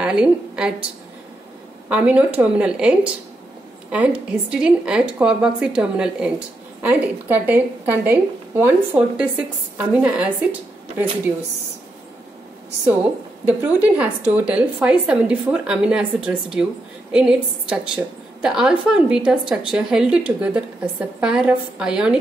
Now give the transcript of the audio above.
Valine at amino terminal end and histidine at carboxy terminal end, and it contain 146 amino acid residues. So the protein has total 574 amino acid residue in its structure. The alpha and beta structure held together as a pair of ionic